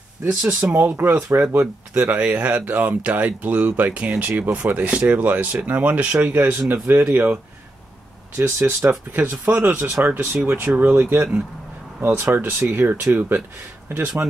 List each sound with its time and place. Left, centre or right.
0.3 s speech: right
0.7 s speech: right
2.1 s speech: right
8.4 s speech: right
9.2 s speech: right
11.0 s speech: right
12.0 s speech: right